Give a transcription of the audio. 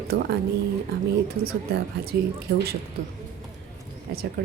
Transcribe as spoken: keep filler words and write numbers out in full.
आणि आम्ही इथूनसुद्धा भाजी घेऊ शकतो. याच्याकडे.